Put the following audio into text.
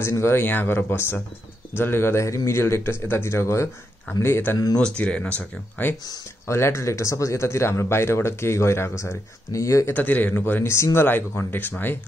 गएर यहाँ गएर बस्छ, जसले गर्दाखेरि मिडियल रेक्टस यतातिर गयो, हामीले यता नोजतिर हेर्न सक्यौँ है। अब lateral rectus suppose यतातिर हाम्रो बाहिरबाट केही गइरहेको छ अरे, अनि यो यतातिर हेर्नु पऱ्यो नि सिङ्गल आईको कन्टेक्स्टमा है।